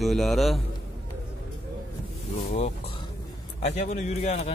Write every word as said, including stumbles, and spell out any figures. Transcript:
Joylari yo'q. Aka, buni yurgani.